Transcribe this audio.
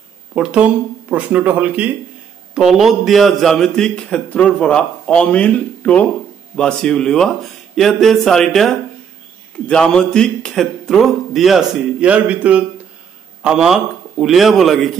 প্ৰথম প্ৰশ্নটো হ'ল কি, তলত দিয়া জ্যামিতিক ক্ষেত্ৰৰ পৰা অমিলটো বাছি উলিওৱা। ইয়াতে চাৰিটা জ্যামিতিক ক্ষেত্ৰ দিয়া আছে, ইয়াৰ ভিতৰত আমাক উলিয়াব লাগে।